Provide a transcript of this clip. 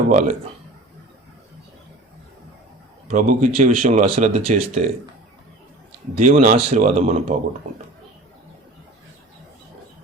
ఇవ్వాలి. ప్రభుకి ఇచ్చే విషయంలో అశ్రద్ధ చేస్తే దేవుని ఆశీర్వాదం మనం పోగొట్టుకుంటాం.